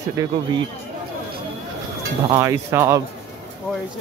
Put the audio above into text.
देखो भीड़ भाई साहब।